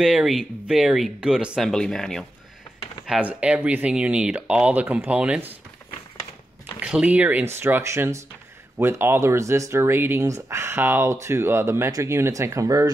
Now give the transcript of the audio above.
Very, very good assembly manual. Has everything you need, all the components, clear instructions with all the resistor ratings, how to the metric units and conversions.